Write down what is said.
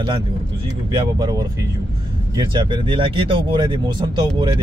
لاندې ورکوزیږو، بیا به بره ورخیژو. ګیر چاپېره د علاقې ته وګورئ، د موسم ته وګورئ.